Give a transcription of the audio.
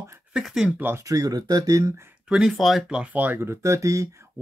16 plus 3 equal to 13, 25 plus 5 equal to 30,